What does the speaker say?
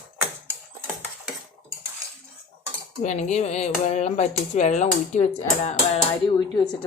വേണമെങ്കിൽ വെള്ളം പറ്റിച്ച് വെള്ളം ഊറ്റി വെച്ച്, അല്ല, അരി ഊറ്റി വെച്ചിട്ട്.